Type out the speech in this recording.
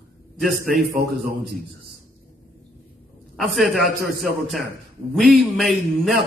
Just stay focused on Jesus. I've said to our church several times, we may never